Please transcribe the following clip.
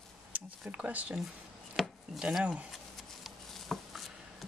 That's a good question. Dunno.